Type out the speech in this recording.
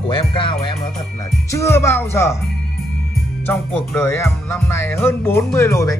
Của em cao và em nói thật là chưa bao giờ trong cuộc đời em năm nay hơn 40 nồi bánh.